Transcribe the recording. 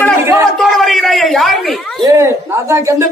கோபத்தோடு வருகிறாயே, யார் நீ? நான் தான்.